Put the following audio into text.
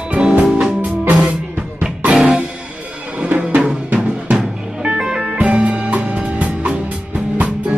(no speech)